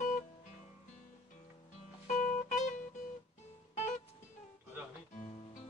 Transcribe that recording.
Ada ni.